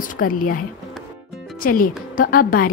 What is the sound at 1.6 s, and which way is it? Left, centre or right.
A woman's voice, left.